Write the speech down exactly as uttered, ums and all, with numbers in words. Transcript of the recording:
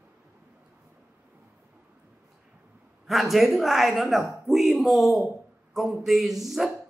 Hạn chế thứ hai đó là quy mô công ty rất.